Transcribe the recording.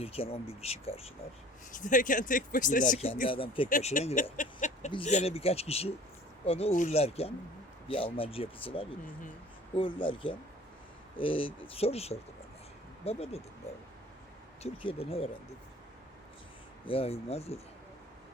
Gelirken 10 bin kişi karşılar. Giderken tek başına çıkıp Giderken de adam tek başına gider. Biz gene birkaç kişi onu uğurlarken, bir Almancı yapısı var ya, uğurlarken soru sordum ona. Baba dedim ya, Türkiye'de ne öğrendin? Ya Yılmaz dedi.